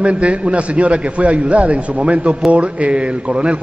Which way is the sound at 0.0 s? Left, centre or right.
Right.